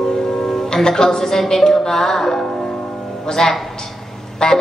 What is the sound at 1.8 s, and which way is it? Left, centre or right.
Music, centre.